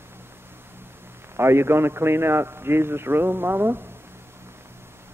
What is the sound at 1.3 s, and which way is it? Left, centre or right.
A man's voice, right.